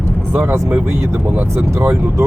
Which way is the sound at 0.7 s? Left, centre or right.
Right.